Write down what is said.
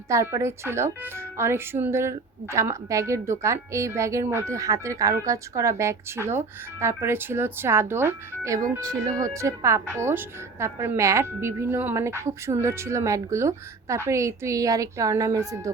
তারপরে ছিল অনেক সুন্দর জামা ব্যাগের দোকান। এই ব্যাগের মধ্যে হাতের কারুকাজ করা ব্যাগ ছিল। তারপরে ছিল চাদর এবং ছিল হচ্ছে পাপোশ, তারপরে ম্যাট, বিভিন্ন মানে খুব সুন্দর ছিল ম্যাটগুলো। তারপরে এই তো এই আরেকটা অর্নামেন্টসের দোকান।